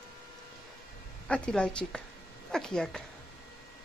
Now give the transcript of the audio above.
A tea lighcik taki jak.